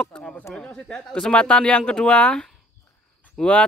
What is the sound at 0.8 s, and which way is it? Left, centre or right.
Speech, centre.